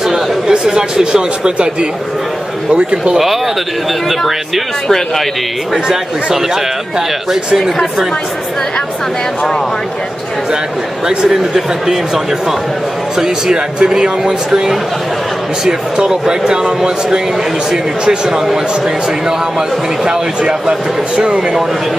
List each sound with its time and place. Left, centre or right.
0.5 s speech: right
4.8 s speech: centre
13.8 s speech: right
20.1 s speech: right